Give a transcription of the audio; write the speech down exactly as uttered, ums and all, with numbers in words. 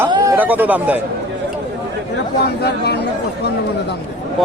এটা কত দাম দেয়? এটা পঞ্চাশ বান্ন পঁচপান্ন মনে দাম।